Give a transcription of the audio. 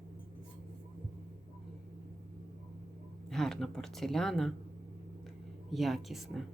Гарна порцеляна, якісна.